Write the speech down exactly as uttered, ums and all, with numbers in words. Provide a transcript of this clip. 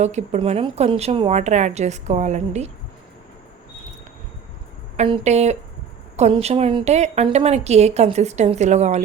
ఇప్పుడు మనం కొంచెం వాటర్ యాడ్ చేసుకోవాలండి. అంటే కొంచెం అంటే అంటే మనకి ఏ కన్సిస్టెన్సీలో కావాలి.